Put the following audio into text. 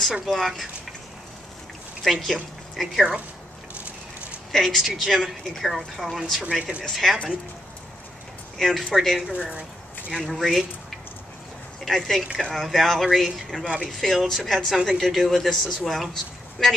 Councilor Block, thank you. And Carol. Thanks to Jim and Carol Collins for making this happen, and for Dan Guerrero and Marie. And I think Valerie and Bobby Fields have had something to do with this as well. Many.